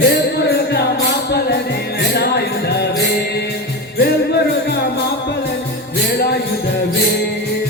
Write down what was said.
வேல்முருகா மாப்பழனி வேலாயுதவே. வேல்முருகா மாப்பழனி வேலாயுதவே.